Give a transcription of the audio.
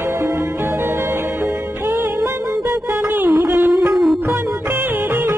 Hemanta Sameeran പൊൻതേരിൽ.